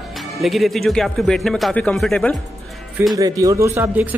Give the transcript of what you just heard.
लगी रहती है, जो कि आपके बैठने में काफ़ी कंफर्टेबल फील रहती है। और दोस्तों आप देख सकते